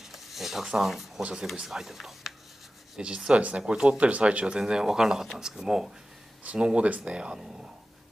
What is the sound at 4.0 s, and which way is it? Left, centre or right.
Speech, right.